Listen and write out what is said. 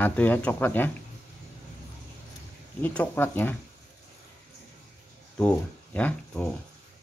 Nah, tuh ya coklat ya. Ini coklatnya. Tuh ya, tuh.